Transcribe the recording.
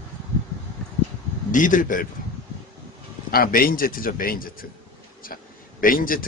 Needle 밸브. 아, main jet죠, main jet. 자, main jet.